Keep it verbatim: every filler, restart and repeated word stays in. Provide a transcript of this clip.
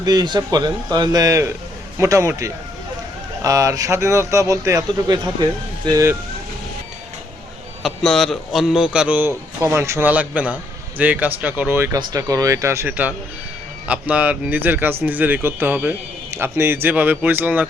যদি হিসাব করেন তাহলে মোটামুটি। আর স্বাধীনতা বলতে এতটুকুই থাকে যে আপনার অন্য কারো কমান্ড শোনা লাগবে না যে এই কাজটা করো, ওই কাজটা করো, এটা সেটা। আপনার নিজের কাজ নিজেরই করতে হবে। আপনি যেভাবে পরিচালনা।